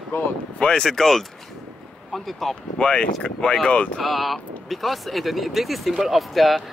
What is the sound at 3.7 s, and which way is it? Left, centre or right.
Speech, left.